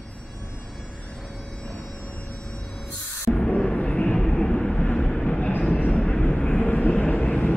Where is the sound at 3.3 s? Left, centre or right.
Centre.